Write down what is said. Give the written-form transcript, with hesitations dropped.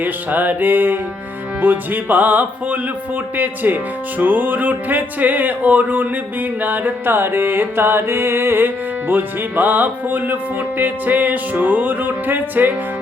সারে। বুঝিবা ফুল ফুটেছে, সুর উঠেছে অরুণ বীণার তারে তারে। বুঝিবা ফুল ফুটেছে, সুর উঠেছে।